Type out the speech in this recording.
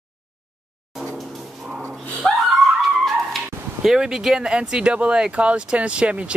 Here we begin the NCAA College Tennis Championship.